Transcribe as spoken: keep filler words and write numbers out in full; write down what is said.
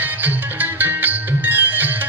(no speech)